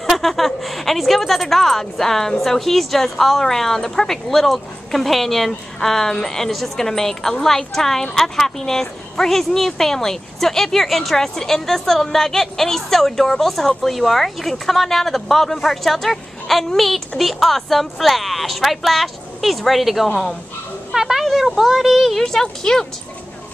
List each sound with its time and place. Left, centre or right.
0.0 s a woman's voice: centre
20.9 s a sound: centre
21.3 s a woman's voice: centre
22.2 s speech: centre